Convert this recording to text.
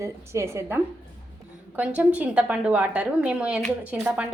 చేసేద్దాం. కొంచెం చింతపండు వాటరు, మేము ఎందుకు చింతపండు.